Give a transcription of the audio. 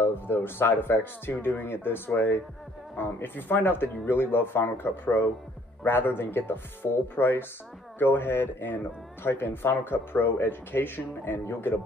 Of those side effects to doing it this way. If you find out that you really love Final Cut Pro, rather than get the full price, go ahead and type in Final Cut Pro Education and you'll get a